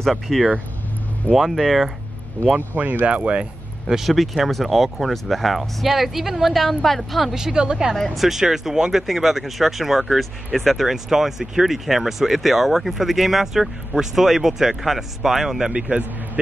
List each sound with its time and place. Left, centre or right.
0.1 s speech: centre
2.4 s speech: left
2.8 s speech: right
3.1 s speech: right
3.9 s speech: centre
7.3 s speech: centre
7.9 s speech: centre
9.0 s speech: centre